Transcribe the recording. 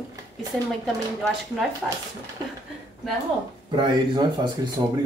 E ser mãe também, eu acho que não é fácil. Né, amor? Pra eles não é fácil, que eles são obrigados.